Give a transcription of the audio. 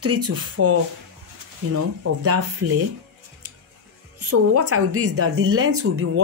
3 to 4, you know, of that flare. So what I will do is that the length will be